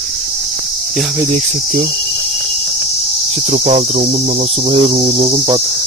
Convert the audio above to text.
यहाँ पे देख सकते हो, یہِ چھُ ترٛپال ترٛوومُت، مطلب صُبحٲے روٗد لوگُن، پَتہٕ۔